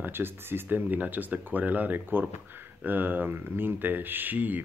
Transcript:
Acest sistem, din această corelare corp, minte și